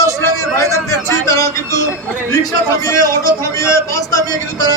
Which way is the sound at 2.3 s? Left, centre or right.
Left.